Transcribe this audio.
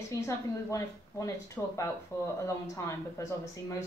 It's been something we've wanted to talk about for a long time because obviously most